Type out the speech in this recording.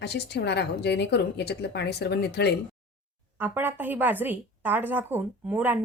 अशीच ठेवणार आहोत, जेणेकरून याच्यातलं पाणी सर्व निथळेल. आपण आता ही बाजरी ताट झाकून मोड.